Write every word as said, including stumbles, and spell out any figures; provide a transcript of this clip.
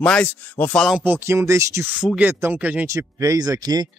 Mas vou falar um pouquinho deste foguetão que a gente fez aqui.